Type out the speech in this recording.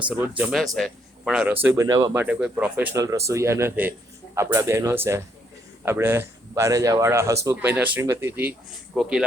રોજ જમે છે, પણ આ રસોઈ બનાવવા માટે કોઈ પ્રોફેશનલ રસોઈયા નથી. આપણા બહેનો છે, આપણે બારેજાવાળા હસમુખભાઈના શ્રીમતીજી કોકિલા.